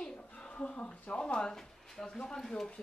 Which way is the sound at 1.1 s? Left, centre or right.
Left.